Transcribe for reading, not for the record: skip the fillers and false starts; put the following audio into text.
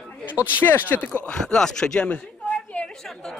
Odświeżcie, tylko raz przejdziemy.